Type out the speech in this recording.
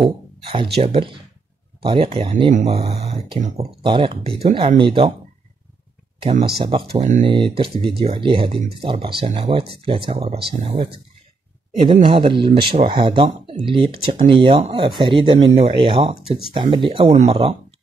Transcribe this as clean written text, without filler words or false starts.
على الجبل، طريق يعني كما نقول طريق بدون أعمدة، كما سبقت وأني درت فيديو عليه هذه مدة 4 سنوات، 3 أو 4 سنوات. إذن هذا المشروع هذا اللي بتقنية فريدة من نوعها تستعمل لأول مرة.